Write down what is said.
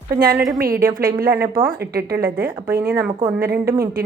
അപ്പോൾ ഞാനൊരു മീഡിയം ഫ്ലെയിമിലാണ് ഇപ്പോൾ ഇട്ടിട്ടുള്ളത്. അപ്പോൾ ഇനി നമുക്ക് 1-2 മിനിറ്റിന്.